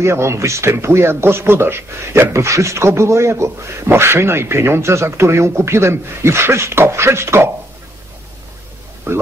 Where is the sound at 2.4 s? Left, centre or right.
Right.